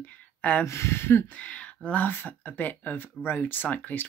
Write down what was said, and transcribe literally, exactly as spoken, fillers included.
Um, love a bit of road cyclist.